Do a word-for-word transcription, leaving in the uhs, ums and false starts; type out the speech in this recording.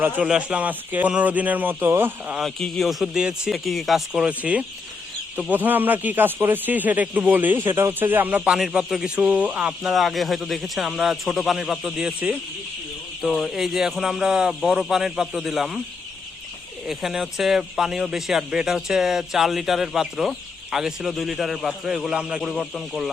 আমরা চলে আসলাম আজকে পনেরো দিনের মতো কি কি ওষুধ দিয়েছি, কি কি কাজ করেছি। তো প্রথমে আমরা কি কাজ করেছি সেটা একটু বলি। সেটা হচ্ছে যে আমরা পানির পাত্র কিছু, আপনারা আগে হয়তো দেখেছেন আমরা ছোট পানির পাত্র দিয়েছি। তো এই যে এখন আমরা বড় পানির পাত্র দিলাম, এখানে হচ্ছে পানিও বেশি আটবে। এটা হচ্ছে চার লিটারের পাত্র, আগে ছিল দুই লিটারের পাত্র, এগুলো আমরা পরিবর্তন করলাম।